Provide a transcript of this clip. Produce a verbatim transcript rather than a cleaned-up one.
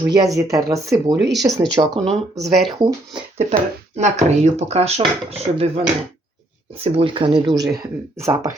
Я зітерла цибулю і чесничок воно зверху. Тепер накрию поки що, щоб вона, цибулька не дуже запах.